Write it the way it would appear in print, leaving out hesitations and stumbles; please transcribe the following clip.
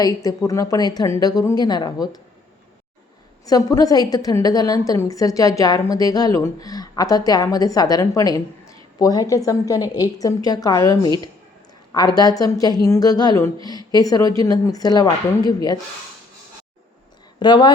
साहित्य पूर्णपणे थंड करून घेणार आहोत. संपूर्ण साहित्य थंड झाल्यानंतर मिक्सरच्या जारमध्ये घालून आता त्यामध्ये साधारणपणे पोह्याच्या चमच्याने 1 चमचा काळं मीठ, अर्धा चमचा हिंग घालून हे सर्व जिन्नस मिक्सरला वाटून घेऊयात. रवा.